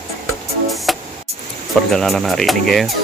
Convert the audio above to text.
Perjalanan hari ini guys.